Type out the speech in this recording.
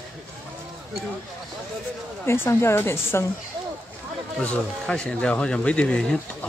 那香蕉有点生。不是，它现在好像没得原先大。